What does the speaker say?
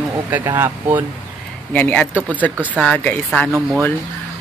Og kagahapon. Nga niadto pud sad ko sa Gaisano Mall.